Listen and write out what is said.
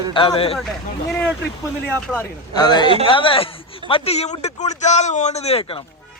അതെ. ഇങ്ങനെയാണ് ട്രിപ്പ് എന്നില്ല ഞാൻ അറിയണത്. അതെ, അതെ, മറ്റേ എവിടെ കുളിച്ചാലും ഓനത് കേൾക്കണം.